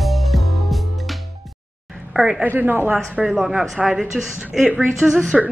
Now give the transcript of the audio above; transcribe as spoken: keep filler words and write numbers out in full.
All right, I did not last very long outside. It just, it reaches a certain